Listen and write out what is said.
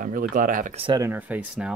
I'm really glad I have a cassette interface now.